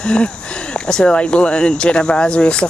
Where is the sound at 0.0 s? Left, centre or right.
Left.